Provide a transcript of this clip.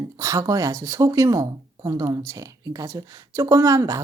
과거에 아주 소규모 공동체, 그러니까 아주 조그만.